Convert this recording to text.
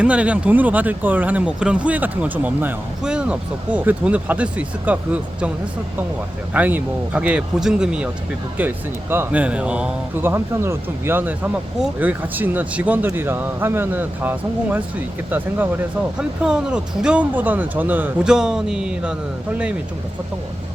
옛날에 그냥 돈으로 받을 걸 하는 뭐 그런 후회 같은 건 좀 없나요? 후회는 없었고 그 돈을 받을 수 있을까 그 걱정을 했었던 것 같아요. 다행히 뭐 가게 보증금이 어차피 묶여 있으니까 네네. 뭐 그거 한편으로 좀 위안을 삼았고 여기 같이 있는 직원들이랑 하면은 다 성공할 수 있겠다 생각을 해서 한편으로 두려움보다는 저는 도전이라는 설레임이 좀 더 컸던 것 같아요.